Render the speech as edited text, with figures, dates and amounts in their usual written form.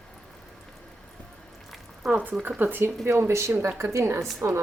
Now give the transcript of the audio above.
Altını kapatayım. Bir 15-20 dakika dinlensin. Ondan